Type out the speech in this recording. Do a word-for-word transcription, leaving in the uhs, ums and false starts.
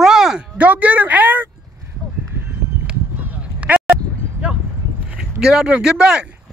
Run. Go get him, Eric. Get out there. Get back.